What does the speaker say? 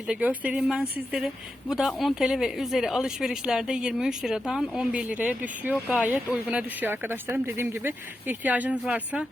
Göstereyim ben sizlere. Bu da 10 TL ve üzeri alışverişlerde 23 liradan 11 liraya düşüyor. Gayet uyguna düşüyor arkadaşlarım. Dediğim gibi ihtiyacınız varsa.